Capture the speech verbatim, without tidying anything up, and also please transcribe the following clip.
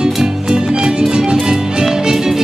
(no speech)